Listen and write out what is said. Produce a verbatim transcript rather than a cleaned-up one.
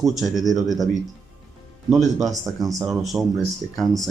Escucha, heredero de David, no les basta cansar a los hombres que cansan.